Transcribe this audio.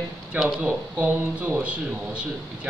叫做工作室模式，比较。